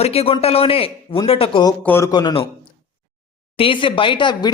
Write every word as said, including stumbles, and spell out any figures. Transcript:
మురికి గుంటలోనే ఉండుటకు కోరుకొనును. తీసి బయట విడి.